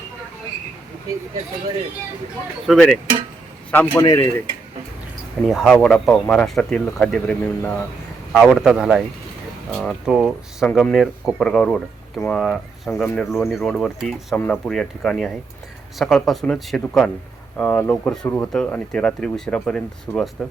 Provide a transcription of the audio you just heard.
सवेरे, शाम को नहीं रह रे. आणि हा वडापाव महाराष्ट्रातील खाद्यप्रेमींना आवडता झाला आहे. तो संगमनेर कोपरगाव रोड किंवा संगमनेर लोणी रोडवरती समनापूर या ठिकाणी आहे. सकाळपासूनच हे दुकान लवकर सुरू होतं आणि ते रात्री उशिरापर्यंत सुरू असतं.